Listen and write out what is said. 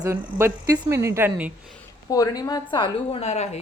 अजून 32 मिनिटांनी पौर्णिमा चालू होणार आहे.